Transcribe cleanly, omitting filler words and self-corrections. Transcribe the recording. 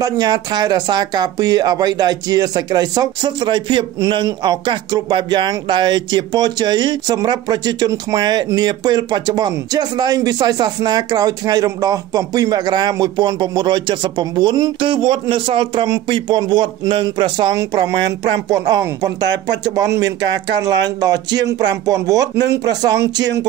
ដញ្ញាថែរក្សាការពារអ្វីដែលជាសេចក្តីសុខ សិទ្ធិសេរីភាព និងឱកាសគ្រប់បែបយ៉ាងដែលជាពរជ័យសម្រាប់ប្រជាជនខ្មែរនាពេលបច្ចុប្បន្ន។ ជាក់ស្ដែងវិស័យសាសនាក្រោយថ្ងៃរំដោះ7មករា1979 គឺវត្តនៅសល់ត្រឹម2000វត្ត និងព្រះសង្ឃប្រមាណ5000អង្គ ប៉ុន្តែបច្ចុប្បន្នមានការកើនឡើងដល់ជាង5000វត្ត និងព្រះសង្ឃជាង